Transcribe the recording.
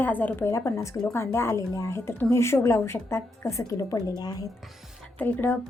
1000 रुपयाला 50 किलो कांदे आलेले आहेत. तर तुम्ही हिशोब लावू शकता कसं किलो पडलेले आहेत. तर इकडं.